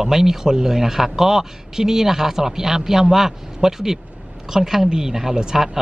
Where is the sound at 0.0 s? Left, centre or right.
Centre.